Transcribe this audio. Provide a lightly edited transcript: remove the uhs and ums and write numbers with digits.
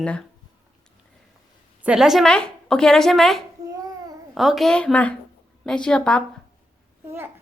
นะ เสร็จแล้วใช่ไหม โอเคแล้วใช่ไหม โอเค มา แม่เชื่อปั๊บ